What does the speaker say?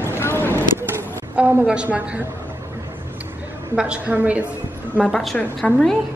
Oh my gosh, my Bachelor Camry is... My Bachelor Camry?